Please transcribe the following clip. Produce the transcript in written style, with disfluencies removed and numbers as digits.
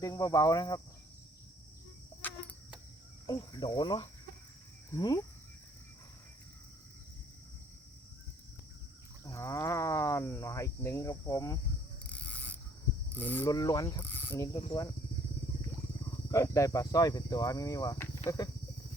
ดึงเบาๆนะครับ โอ้โดนวะ หืม มาอีกหนึ่งครับผม นินล้วนๆครับนินล้วนๆได้ปลาสร้อยเป็นตัวนึงนี่วะ